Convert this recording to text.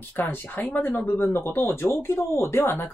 気管支、肺までの部分のことを上気道ではなく、